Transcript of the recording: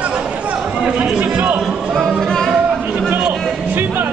20초! 20초! 10만.